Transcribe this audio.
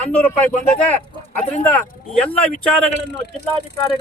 400 ರೂಪಾಯಿ ಬಂದಿದೆ. ಅದರಿಂದ ಈ ಎಲ್ಲ ವಿಚಾರಗಳನ್ನು ಜಿಲ್ಲಾಧಿಕಾರಿಗಳು.